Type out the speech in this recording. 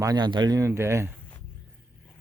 많이 안 달리는데.